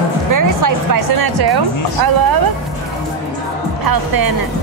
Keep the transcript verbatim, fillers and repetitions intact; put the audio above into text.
Very slight spice in it too. I love how thin.